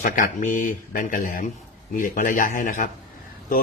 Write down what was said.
สกัดมีแบนกับแหลม มีเหล็กวัดระยะให้นะครับ ตัว